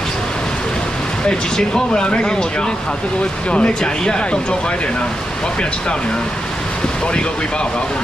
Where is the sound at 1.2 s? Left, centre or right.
Centre.